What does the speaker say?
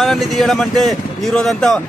తీయడం అంటే ఈ రోజంతా.